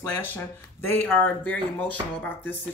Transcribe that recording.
Slashing. They are very emotional about this.